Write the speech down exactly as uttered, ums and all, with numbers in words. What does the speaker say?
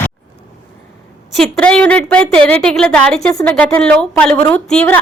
చిత్ర యూనిట్పై తేనెటీగల దాడి చేసిన ఘటనలో పలువురు తీవ్ర.